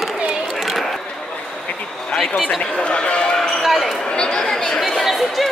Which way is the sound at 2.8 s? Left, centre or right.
Left.